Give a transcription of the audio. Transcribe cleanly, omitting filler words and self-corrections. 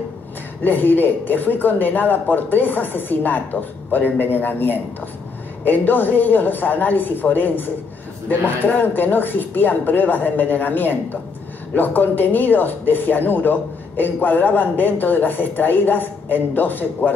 Les diré que fui condenada por 3 asesinatos por envenenamientos. En 2 de ellos los análisis forenses demostraron que no existían pruebas de envenenamiento. Los contenidos de cianuro encuadraban dentro de las extraídas en 12 cuerpos.